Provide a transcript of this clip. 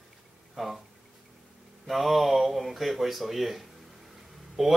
好，然后我们可以回首页。